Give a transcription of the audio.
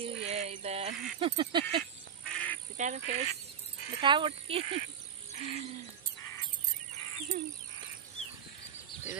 हुई है इधर। दिखा दो फेस, दिखा मोटकी।